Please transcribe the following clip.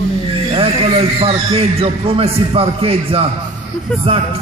Eccolo il parcheggio, come si parcheggia.